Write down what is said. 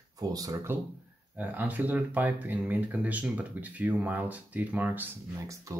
Full circle. Unfiltered pipe in mint condition, but with few mild teeth marks next to